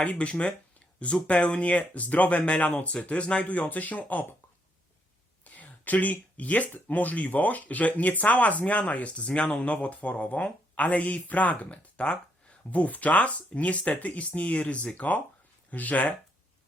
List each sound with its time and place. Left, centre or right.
0.0 s speech: left
5.5 s speech: left